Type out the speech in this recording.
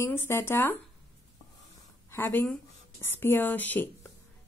Things that are having sphere shape.